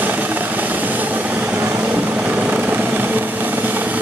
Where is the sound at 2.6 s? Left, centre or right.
Right.